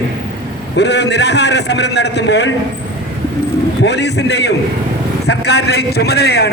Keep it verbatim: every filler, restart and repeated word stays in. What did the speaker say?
ഒരു നിരാഹാര സമരം നടത്തുമ്പോൾ പോലീസിന്റെയും സർക്കാരിന്റെയും ചുമതലയാണ്.